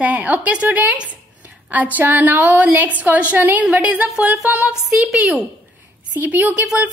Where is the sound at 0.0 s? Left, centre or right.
Centre.